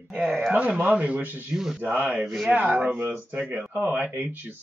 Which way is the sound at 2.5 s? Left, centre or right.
Right.